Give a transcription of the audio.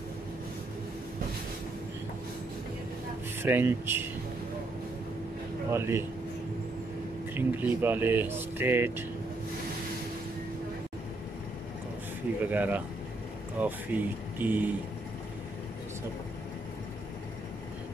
French वाले, क्रिंगली वाले, straight coffee वगैरह, कॉफ़ी, टी सब।